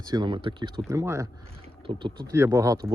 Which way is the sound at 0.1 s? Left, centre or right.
Centre.